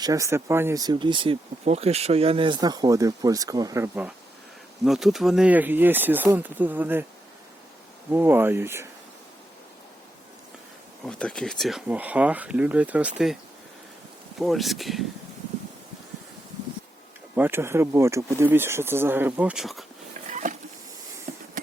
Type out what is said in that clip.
Ще в Степанівці в лісі поки що я не знаходив польського гриба. Но тут вони, як є сезон, то тут вони бувають. В таких цих мохах люблять рости польські. Бачу грибочок, подивлюся, що це за грибочок.